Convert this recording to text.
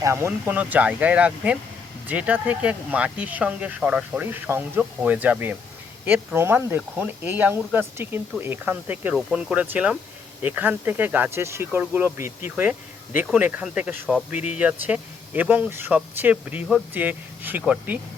এমন কোনো জায়গায় রাখবেন যেটা থেকে মাটির সঙ্গে সরাসরি সংযোগ হয়ে যাবে। এর প্রমাণ দেখুন, এই আঙুর গাছটি কিন্তু এখান থেকে রোপণ করেছিলাম, এখান থেকে গাছের শিকড়গুলো বৃদ্ধি হয়ে দেখুন এখান থেকে সব বেরিয়ে যাচ্ছে এবং সবচেয়ে বৃহৎ যে শিকড়টি।